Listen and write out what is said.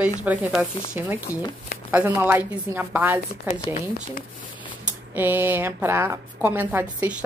Beijo pra quem tá assistindo aqui. Fazendo uma livezinha básica, gente. Pra comentar de sexta.